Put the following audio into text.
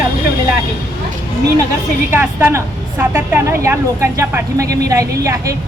चालू ठेवलेला आहे. मी नगरसेविका असताना सातत्यानं या लोकांच्या पाठीमागे मी राहिलेली आहे.